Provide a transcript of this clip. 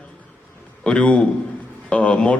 ഒരു.